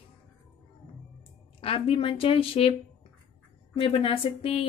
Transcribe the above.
आप भी मनचाहे शेप में बना सकते हैं।